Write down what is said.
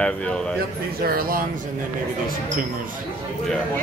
Alveoli. Yep, these are our lungs, and then maybe there's some tumors. Yeah.